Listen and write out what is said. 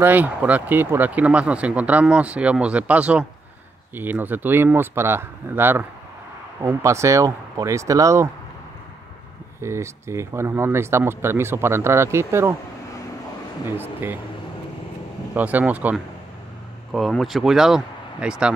Por aquí nomás nos encontramos, íbamos de paso y nos detuvimos para dar un paseo por este lado. Bueno, no necesitamos permiso para entrar aquí, pero lo hacemos con mucho cuidado. Ahí estamos.